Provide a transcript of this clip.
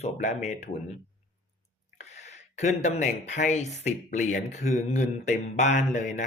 ศภและเมถุน ขึ้นตำแหน่งไพ่10เหรียญคือเงินเต็มบ้านเลยนะ